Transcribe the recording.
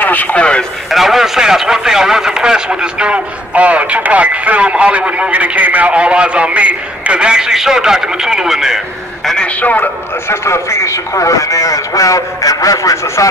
Shakur is. And I will say that's one thing I was impressed with this new Tupac film, Hollywood movie that came out, All Eyez on Me, because they actually showed Dr. Mutulu in there. And they showed Sister Afeni Shakur in there as well, and referenced Assata.